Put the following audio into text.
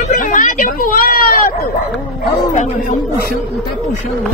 Um pro lado e um pro outro. É um puxando, um tá puxando o